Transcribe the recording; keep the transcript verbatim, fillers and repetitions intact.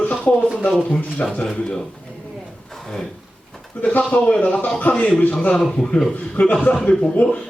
카카오 쓴다고 돈 주지 않잖아요, 그죠? 네. 근데 카카오에다가 떡하니 우리 장사하는 거 보여요. 그러다 사람들이 보고.